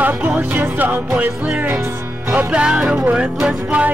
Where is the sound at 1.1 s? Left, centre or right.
Centre.